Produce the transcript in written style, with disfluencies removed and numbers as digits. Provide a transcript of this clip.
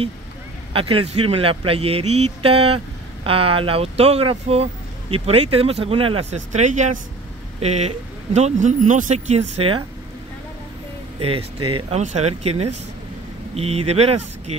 A que les firmen la playerita, al autógrafo. Y por ahí tenemos algunas de las estrellas. No sé quién sea. Vamos a ver quién es. Y de veras que